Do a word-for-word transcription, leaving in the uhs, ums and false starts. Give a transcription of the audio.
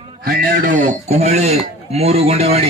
ಹನ್ನೆರಡು ಕೊಹಳಿ, ಮೂರು ಗುಂಡೆವಾಡಿ.